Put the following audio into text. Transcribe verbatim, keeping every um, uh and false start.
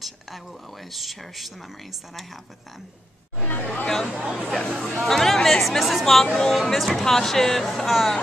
I will always cherish the memories that I have with them. Go. I'm gonna miss Missus Waffle, Mister Tashif, um,